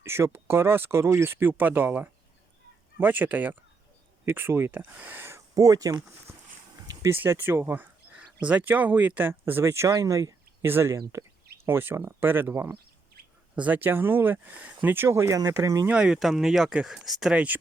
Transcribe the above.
Щоб кора з корою співпадала. Бачите як? Фіксуєте. Потім, після цього, затягуєте звичайною ізолентою. Ось вона перед вами. Затягнули. Нічого я не приміняю, там ніяких стрейч.